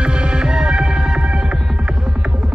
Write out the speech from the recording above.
(no speech)